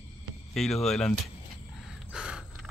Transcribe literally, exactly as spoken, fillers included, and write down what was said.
Y ahí los dos adelante.